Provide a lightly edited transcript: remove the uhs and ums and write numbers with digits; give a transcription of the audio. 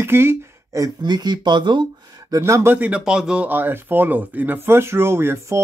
Tricky and sneaky puzzle. The numbers in the puzzle are as follows. In the first row, we have 4.